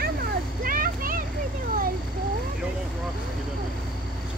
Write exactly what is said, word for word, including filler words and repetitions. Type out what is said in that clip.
I'm gonna drive into the You don't want rocks to get under.